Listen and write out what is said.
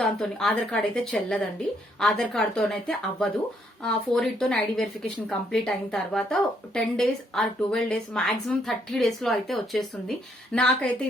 దాంతో ఆధార్ కార్డ్ అయితే చెల్లదండి, ఆధార్ కార్డ్ తోనైతే అవ్వదు. 4 తో ID verification complete అయిన తర్వాత 10 days or 12 days, maximum 30 days లో అయితే వచ్చేస్తుంది. నాకైతే.